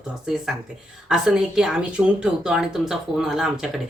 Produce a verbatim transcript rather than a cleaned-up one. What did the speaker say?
असंही सांगते. असं नाही की आम्ही शिवून ठेवतो आणि तुमचा फोन आला आमच्याकडे.